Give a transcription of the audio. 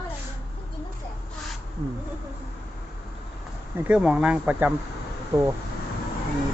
กินมันแสบ นี่คือหมองนางประจำตัว